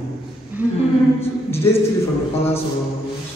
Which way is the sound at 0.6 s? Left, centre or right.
Centre.